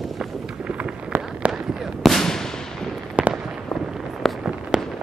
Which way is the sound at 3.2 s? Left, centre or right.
Right.